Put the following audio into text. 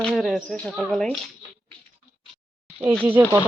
হয়ে রয়েছে সকালবেলায়। এই যে যে।